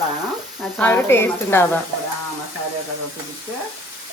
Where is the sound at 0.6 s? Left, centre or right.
Centre.